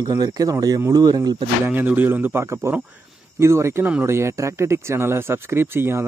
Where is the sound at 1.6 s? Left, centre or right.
Right.